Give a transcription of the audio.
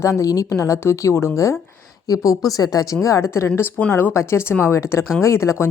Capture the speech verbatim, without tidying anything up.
அந்த இனிப்பு நல்லா தூக்கி விடுங்க. இப்போ உப்பு சேர்த்தாச்சுங்க. அடுத்து ரெண்டு ஸ்பூன் அளவு பச்சரிசி மாவு எடுத்துருக்கோங்க. இதில் கொஞ்சம்.